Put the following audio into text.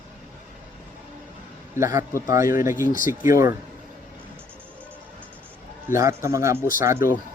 Lahat po tayo ay naging secure. Lahat ng mga abusado.